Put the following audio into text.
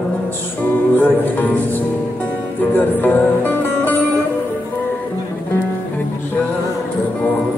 Σου ραγίζει την καρδιά. Για.